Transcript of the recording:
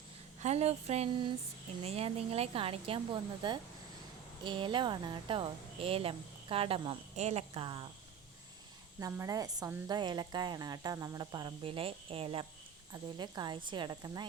Hello friends, ഇന്ന് ഞാൻ നിങ്ങളെ കാണിക്കാൻ പോകുന്നത് ഏലമാണ് കേട്ടോ. ഏലം, കാടമം, ഏലക്ക. നമ്മുടെ സ്വന്തം ഏലക്കായാണ് കേട്ടോ. നമ്മുടെ പറമ്പിലെ ഏലം, അതിൽ കായ്ച്ചു കിടക്കുന്ന.